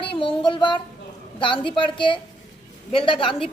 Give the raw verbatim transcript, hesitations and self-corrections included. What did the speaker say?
মঙ্গলবার গান্ধী পার্কে, বেলদা গান্ধী।